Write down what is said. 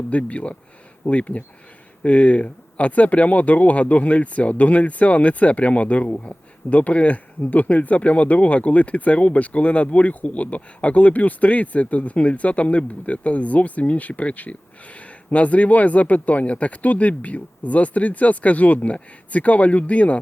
Дебіла липня. А це пряма дорога до Гнильця. До Гнильця не це пряма дорога. До Гнильця пряма дорога, коли ти це робиш, коли на дворі холодно. А коли плюс 30, то Гнильця там не буде. Це зовсім інші причини. Назріває запитання, так хто дебіл? За стрільця скажу одне. Цікава людина.